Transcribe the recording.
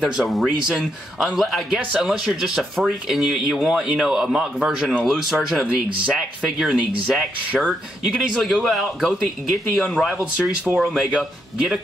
There's a reason. I guess unless you're just a freak and you want, you know, a mock version and a loose version of the exact figure and the exact shirt, you could easily go out, get the Unrivaled Series 4 Omega, get a